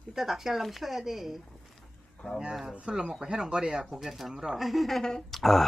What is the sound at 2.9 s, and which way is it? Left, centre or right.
Speech, centre.